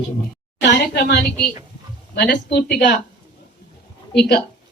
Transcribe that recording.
కార్యక్రమానికి మనస్ఫూర్తిగా ఇక.